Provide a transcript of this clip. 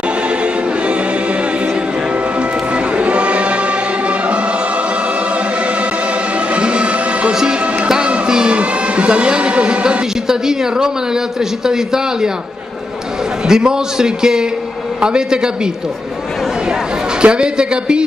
Di così tanti italiani, così tanti cittadini a Roma e nelle altre città d'Italia dimostri che avete capito,